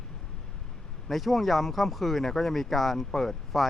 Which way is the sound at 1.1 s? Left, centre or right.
Centre.